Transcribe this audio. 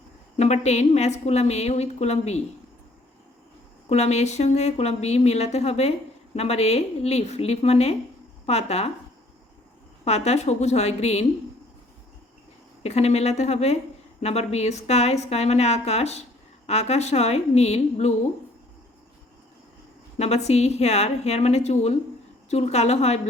Number 10, match column A with column B. Column এর সঙ্গে column B মেলাতে হবে। Number A, leaf. Leaf মানে পাতা, পাতা সবুজ হয়, গ্রিন, এখানে মেলাতে হবে। Number B, sky. Sky মানে আকাশ, আকাশ হয় নীল, blue. Number C, hair. Hair মানে চুল, চুল কালো হয়।